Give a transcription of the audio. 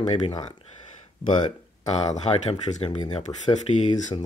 Maybe not. But the high temperature is going to be in the upper 50s and